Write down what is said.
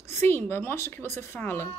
Simba, mostra o que você fala.